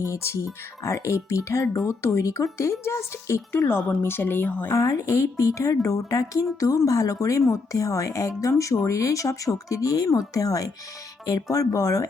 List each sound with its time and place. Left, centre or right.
0.0 s speech: left
4.7 s speech: left